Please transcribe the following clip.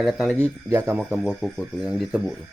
Datang lagi, dia akan makan buah koko tu yang ditebuk tu.